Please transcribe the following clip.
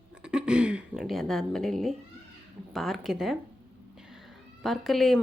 ನೋಡಿ, ಅದಾದಮೇಲೆ ಇಲ್ಲಿ ಪಾರ್ಕ್ ಇದೆ. ಪಾರ್ಕಲ್ಲಿ.